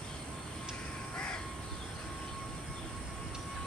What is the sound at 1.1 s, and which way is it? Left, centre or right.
Crow, left.